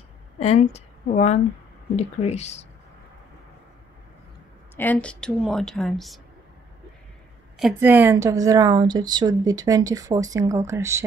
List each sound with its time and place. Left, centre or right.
0.4 s a woman's voice: left
4.7 s a woman's voice: centre
7.5 s a woman's voice: centre